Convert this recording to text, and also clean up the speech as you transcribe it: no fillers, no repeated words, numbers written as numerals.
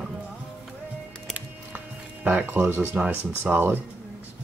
Back closes nice and solid.